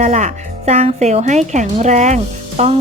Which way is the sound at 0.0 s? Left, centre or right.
Centre.